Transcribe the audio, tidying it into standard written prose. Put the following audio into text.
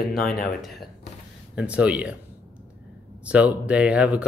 A 9 out of 10. And so yeah. So there you have it.